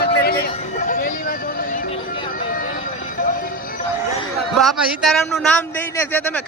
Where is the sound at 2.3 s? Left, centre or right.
Left.